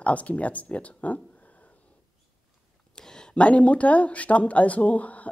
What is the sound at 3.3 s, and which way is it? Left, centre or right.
Speech, left.